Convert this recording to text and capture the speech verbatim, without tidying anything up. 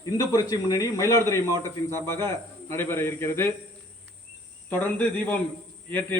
இந்து புரட்சி முன்னணி மயிலாடுதுறை மாவட்டத்தின் சார்பாக நடைபெற இருக்கிறது. தொடர்ந்து தீபம் ஏற்றிய.